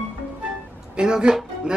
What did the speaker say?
絵の具。